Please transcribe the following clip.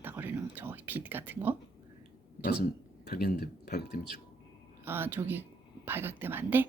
거리는 저 빛 같은 거? 맞으면 발견인데 발각되면 죽어. 아, 저기 발각되면 안 돼?